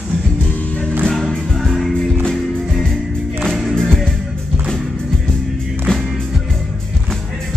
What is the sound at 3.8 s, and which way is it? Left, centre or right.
Music, centre.